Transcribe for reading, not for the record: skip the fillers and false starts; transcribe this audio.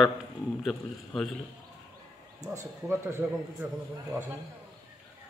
হয়েছিল? না, সে খুব একটা সেরকম কিছু এখনও পর্যন্ত আসেনি।